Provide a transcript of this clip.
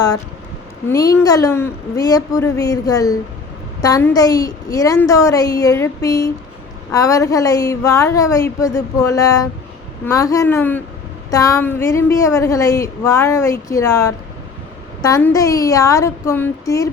நீங்களும் வியப்புறுவீர்கள். தந்தை இறந்தோரை எழுப்பி அவர்களை வாழ வைப்பதுபோல மகனும் தாம் விரும்பியவர்களை வாழ வைக்கிறார். தந்தை யாருக்கும் தீர்ப்பு.